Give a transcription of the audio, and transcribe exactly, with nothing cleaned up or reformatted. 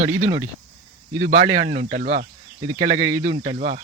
ನೋಡಿ, ಇದು ನೋಡಿ, ಇದು ಬಾಳೆಹಣ್ಣು ಉಂಟಲ್ವಾ, ಇದು ಕೆಳಗೆ ಇದು ಉಂಟಲ್ವಾ.